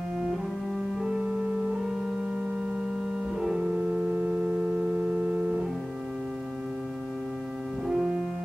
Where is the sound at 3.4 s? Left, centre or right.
Centre.